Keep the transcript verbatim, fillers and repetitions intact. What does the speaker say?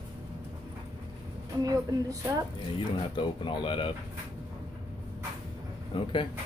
Let me open this up. Yeah, you don't have to open all that up. Okay.